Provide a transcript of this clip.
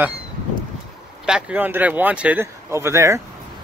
Bakugan that I wanted over there.